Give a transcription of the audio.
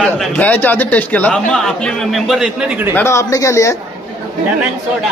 घ्यायच्या आधी टेस्ट केला. हा, मग आपले मेंबर येत ना तिकडे. मॅडम, आपने क्या लिया है? Lemon soda.